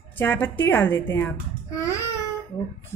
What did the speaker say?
चाय पत्ती डाल देते हैं आप? हाँ। ओके।